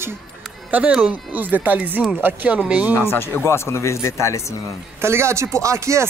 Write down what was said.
Tá vendo os detalhezinhos? Aqui, ó, no meinho. Nossa, eu gosto quando eu vejo detalhe assim, mano. Tá ligado? Tipo, aqui é